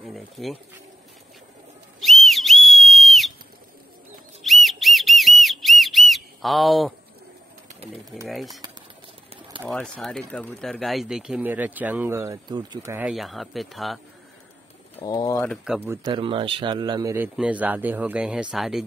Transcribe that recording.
ये देखिए, आओ, ये देखिए गाइस, और सारे कबूतर गाइस देखिए मेरा चंग टूट चुका है, यहाँ पे था। और कबूतर माशाल्लाह मेरे इतने ज़्यादा हो गए हैं, सारे।